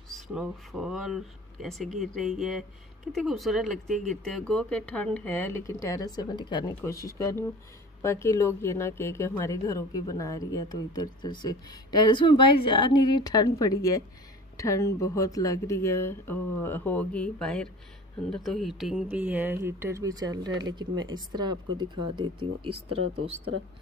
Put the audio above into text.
Snowfall कैसे गिर रही है, कितनी खूबसूरत लगती है गिरते हुए। गो के ठंड है, लेकिन टेरेस से मैं दिखाने की कोशिश कर रही हूँ। बाकी लोग ये ना कहे कि हमारे घरों की बना रही है, तो इधर उधर से टेरेस में बाहर जा नहीं रही, ठंड पड़ी है, ठंड बहुत लग रही है और होगी बाहर। अंदर तो हीटिंग भी है, हीटर भी चल रहा है, लेकिन मैं इस तरह आपको दिखा देती हूँ, इस तरह तो उस तरह।